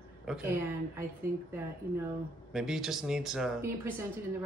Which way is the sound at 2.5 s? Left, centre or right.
Centre.